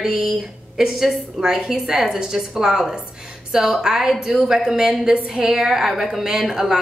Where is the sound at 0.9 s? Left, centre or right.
Centre.